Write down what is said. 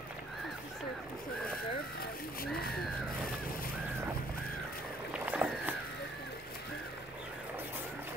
Qu'est-ce qu'ils sont en train de faire?